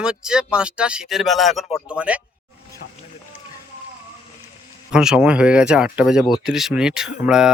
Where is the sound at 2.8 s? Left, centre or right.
Left.